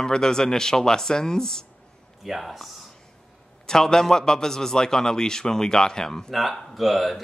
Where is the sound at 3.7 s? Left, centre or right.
Centre.